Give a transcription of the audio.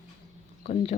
కొంచెం.